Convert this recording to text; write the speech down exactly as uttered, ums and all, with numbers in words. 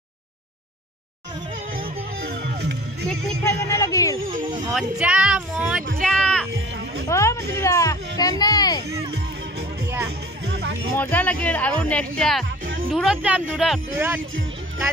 Picnic খাই কেনে লাগিল? মজা মজা। অ মজুলিবা, কেনে? মজা লাগিল। আৰু নেক্সট ইয়াৰ দূৰত যাম, দূৰত। দূৰত।